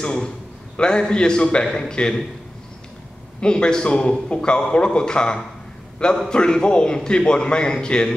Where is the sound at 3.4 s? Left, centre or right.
Centre.